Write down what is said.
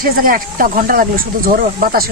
সে জায়গায় একটা ঘন্টা লাগলো শুধু ঝড় বাতাসের।